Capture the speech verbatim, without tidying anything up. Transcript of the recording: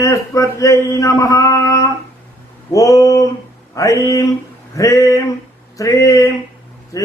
శ్వర్యై నమః. ఓం ఐం హ్రీం శ్రీం.